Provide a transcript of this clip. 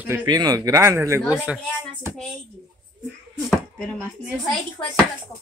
Pepinos grandes le gusta. No le crean a su Heidi. Pero imagínense. Su Heidi fue que los